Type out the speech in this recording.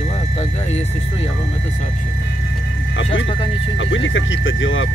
Тогда, если что, я вам это сообщу. Сейчас пока ничего не А были какие-то дела?